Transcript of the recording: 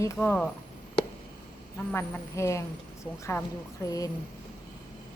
นี่ก็ น้ำมันมันแพง สงครามยูเครน